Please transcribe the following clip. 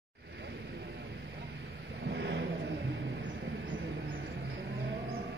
(no speech)